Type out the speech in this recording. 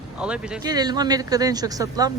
Alabilir. Gelelim Amerika'da en çok satılan